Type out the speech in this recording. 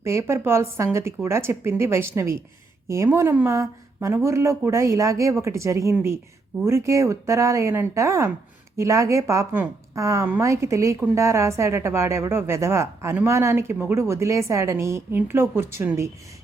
Paper balls సంగతి కూడా చెప్పింది వైష్ణవి. ఏమోనమ్మా, మన ఊరిలో కూడా ఇలాగే ఒకటి జరిగింది. ఊరికే ఉత్తరాలేనంట. ఇలాగే పాపం ఆ అమ్మాయికి తెలియకుండా రాశాడట వాడెవడో వెధవ. అనుమానానికి మొగుడు వదిలేశాడని ఇంట్లో కూర్చుంది.